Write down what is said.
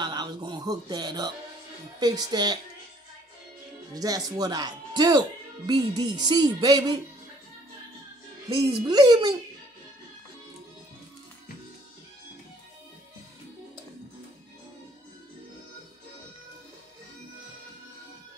I was gonna hook that up and fix that. That's what I do. BDC, baby. Please believe me.